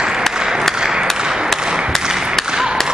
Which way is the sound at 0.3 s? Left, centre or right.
Centre.